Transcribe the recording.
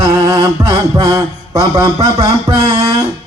Pam, pam, pam, pam, pam, pam, pam.